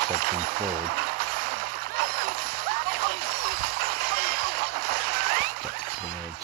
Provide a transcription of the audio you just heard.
Section forward. Got some.